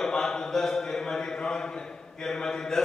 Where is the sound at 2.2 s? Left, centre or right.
Centre.